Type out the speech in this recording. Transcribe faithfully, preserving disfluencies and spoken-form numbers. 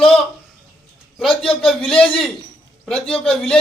ప్రతి ఒక్క విలేజ్ ప్రతి ఒక్క విలేజ్.